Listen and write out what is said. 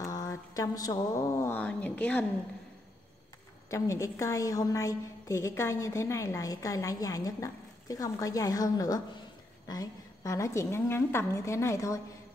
Trong số những cái hình trong những cái cây hôm nay thì cái cây như thế này là cái cây lá dài nhất đó, chứ không có dài hơn nữa. Đấy, và nó chỉ ngắn ngắn tầm như thế này thôi.